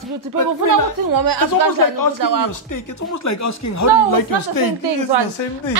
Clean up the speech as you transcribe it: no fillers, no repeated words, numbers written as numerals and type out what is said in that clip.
Ukuthi babe ufuna ukuthi ngome It's almost like asking your steak. It's almost like asking how do you like your steak. It's the same thing.